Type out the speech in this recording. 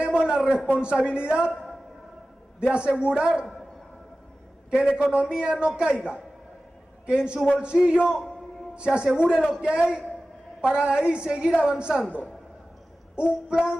Tenemos la responsabilidad de asegurar que la economía no caiga, que en su bolsillo se asegure lo que hay para de ahí seguir avanzando. Un plan.